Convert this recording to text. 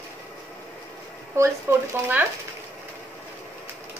Holes போட்டுக்கோங்க.